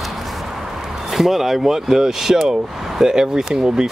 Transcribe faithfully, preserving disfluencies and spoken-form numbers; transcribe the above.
Come on, I want to show that everything will be